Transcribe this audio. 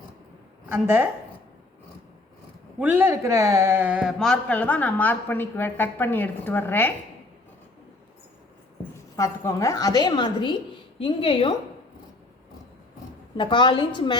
அந்த உள்ளே இருக்கிற மார்க்கில் தான் நான் மார்க் பண்ணி கட் பண்ணி எடுத்துகிட்டு வர்றேன். பார்த்துக்கோங்க. அதே மாதிரி இங்கேயும் இந்த 1/4 இன்ச்.